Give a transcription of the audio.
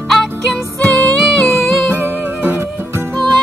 I can see.